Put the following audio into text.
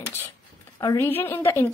A region in the